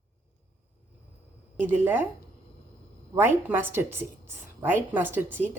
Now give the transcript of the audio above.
இதில் white mustard seed.